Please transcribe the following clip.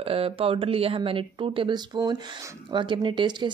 Powder लिया है मैंने 2 टेबल स्पून। बाकी अपने टेस्ट के।